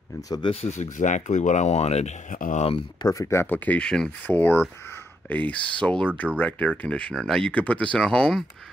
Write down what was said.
And so this is exactly what I wanted. Perfect application for a solar direct air conditioner. Now you could put this in a home.